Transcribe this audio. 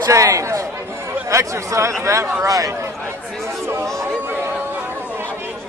Change. Exercise that right.